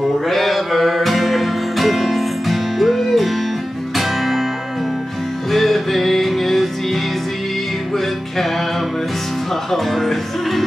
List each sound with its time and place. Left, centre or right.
0.3 s music: centre
5.5 s music: centre
9.7 s music: centre